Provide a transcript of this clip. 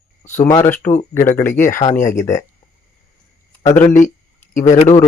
ಸುಮಾರಷ್ಟು ಗಿಡಗಳಿಗೆ ಹಾನಿಯಾಗಿದೆ. ಅದರಲ್ಲಿ ಇವೆರಡೂ.